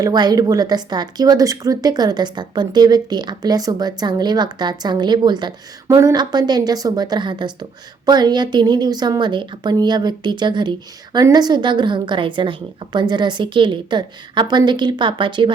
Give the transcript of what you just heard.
वाईट बोलत असतात किंवा दुष्कृत्य करत असतात, पण ते व्यक्ती आपल्यासोबत चांगले वागतात, चांगले बोलतात, म्हणून आपण त्यांच्यासोबत राहत असतो. पण या तिन्ही दिवसांमध्ये आपण या व्यक्तीच्या घरी अन्नसुद्धा ग्रहण करायचं नाही. आपण जर असे केले तर आपण देखील पापाचे.